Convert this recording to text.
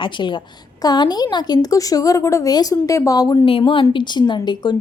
యాక్చువల్గా. కానీ నాకు ఎందుకు షుగర్ కూడా వేసుంటే బాగుండేమో అనిపించిందండి.